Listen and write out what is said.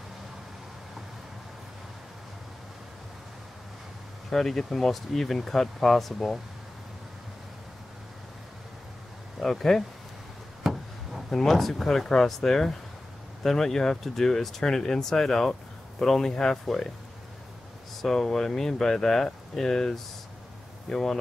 Try to get the most even cut possible. Okay, and once you cut across there, then what you have to do is turn it inside out, but only halfway. So what I mean by that is you'll want to